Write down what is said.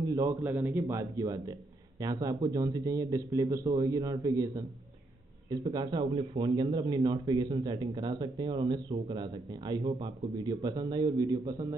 Lock लगाने के बाद की बात है। यहाँ से आपको जौन सी चाहिए डिस्प्ले पर शो होगी नोटिफिकेशन। इस प्रकार से आप अपने फ़ोन के अंदर अपनी नोटिफिकेशन सेटिंग करा सकते हैं और उन्हें शो करा सकते हैं। I hope आपको वीडियो पसंद आई और वीडियो पसंद आई।